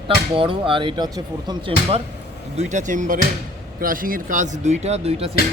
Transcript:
বড়, আর এটা হচ্ছে প্রথম চেম্বার। দুইটা চেম্বারের ক্রাশিংয়ের কাজ, দুইটা চেম্বার।